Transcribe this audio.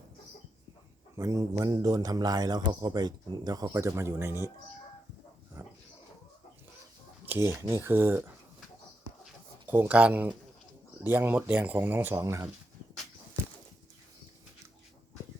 เหมือนโดนทำลายแล้วเขาก็ไปแล้วเขาก็จะมาอยู่ในนี้ ครับ โอเคนี่คือ โครงการ เลี้ยงมดแดงของน้องสองนะครับ